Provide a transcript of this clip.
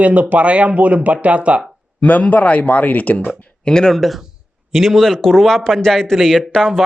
എന്ന് പറയാൻ പോലും പറ്റാത്ത മെമ്പറായി മാറിയിരിക്കുന്നത്. എങ്ങനെയുണ്ട്? ഇനി മുതൽ കുറുവ പഞ്ചായത്തിലെ 8-ാം.